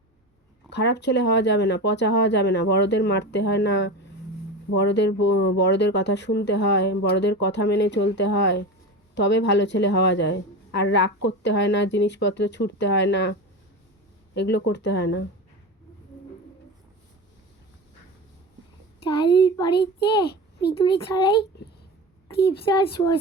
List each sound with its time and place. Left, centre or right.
0.7 s speech: left
14.3 s speech: left
19.0 s speech: centre
20.3 s a sound: left
21.1 s speech: centre
22.3 s speech: centre